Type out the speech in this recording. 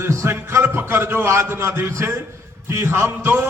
સંકલ્પ કરજો આજના દિવસે કે હમ દો.